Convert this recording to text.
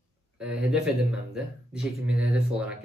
Hedef edinmemde, diş hekimliğini hedef olarak.